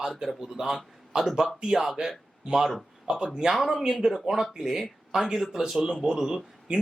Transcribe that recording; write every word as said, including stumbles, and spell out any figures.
பார்க்கிற போதுதான் அது பக்தியாக மாறும். அப்ப ஞானம் என்கிற கோணத்திலே ஆங்கிலத்துல சொல்லும் போது.